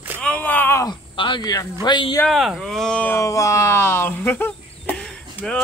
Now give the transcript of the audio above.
Oh, wow. आ गया भैया। Oh, wow.